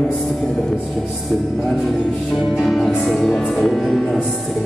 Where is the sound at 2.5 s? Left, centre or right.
Centre.